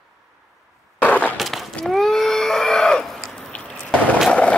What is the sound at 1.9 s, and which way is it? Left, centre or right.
Screaming, centre.